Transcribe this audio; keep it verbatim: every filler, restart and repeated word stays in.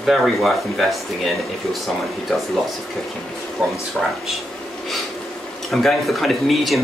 Very worth investing in if you're someone who does lots of cooking from scratch. I'm going for kind of medium.